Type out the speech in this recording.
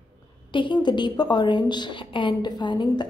Taking the deeper orange and defining the